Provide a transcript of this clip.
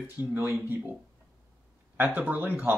15 million people. At the Berlin